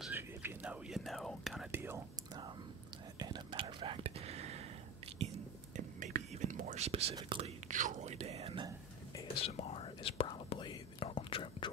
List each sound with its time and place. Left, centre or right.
0.9 s whispering: centre
3.2 s whispering: right
9.3 s whispering: left